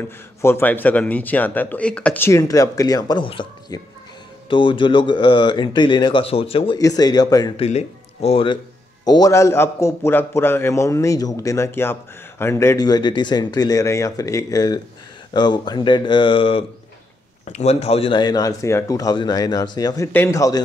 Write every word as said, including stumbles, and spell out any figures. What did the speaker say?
Four five से अगर नीचे आता है तो एक अच्छी एंट्री आपके लिए यहाँ पर हो सकती है। तो जो लोग एंट्री लेने का सोच रहे हैं वो इस एरिया पर एंट्री लें और ओवरऑल आपको पूरा पूरा अमाउंट नहीं झोंक देना कि आप hundred U S D T से एंट्री ले रहे हैं या फिर एक hundred one thousand I N R से या two thousand I N R से या फिर टेन थाउजेंड।